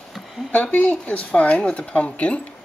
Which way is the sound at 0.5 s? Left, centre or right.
Left.